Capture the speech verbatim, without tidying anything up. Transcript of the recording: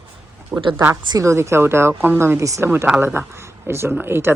ওইটা দাগ ছিল দেখে ওইটা কম দামে দিয়েছিলাম, ওইটা আলাদা, এর জন্য এইটা।